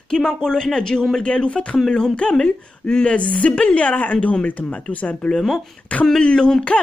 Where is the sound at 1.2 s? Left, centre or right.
Left.